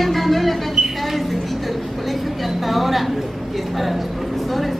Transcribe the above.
Manuela Cañizares de Quito, el colegio que hasta ahora, que es para los profesores.